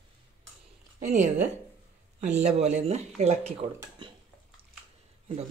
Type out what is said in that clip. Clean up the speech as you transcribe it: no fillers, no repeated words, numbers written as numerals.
ഇനിയത് നല്ലപോലെ ഒന്ന് ഇളക്കി കൊടുക്കാം. കണ്ടോ?